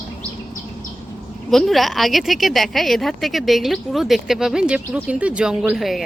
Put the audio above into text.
বন্ধুরা, আগে থেকে দেখায়, এধার থেকে দেখলে পুরো দেখতে পাবেন যে পুরো কিন্তু জঙ্গল হয়ে গেছে।